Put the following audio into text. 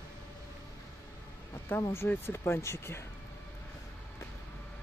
А там уже и тюльпанчики.